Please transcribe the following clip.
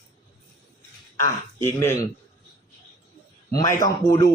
อ่ะอีกหนึ่ง ไม่ต้องปูดู